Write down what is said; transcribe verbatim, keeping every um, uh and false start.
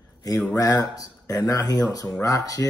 He raps, and now he on some rock shit.